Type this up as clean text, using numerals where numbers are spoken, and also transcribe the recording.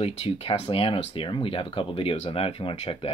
To Castigliano's theorem. We'd have a couple videos on that if you want to check that.